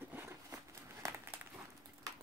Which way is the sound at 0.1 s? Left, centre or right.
Right.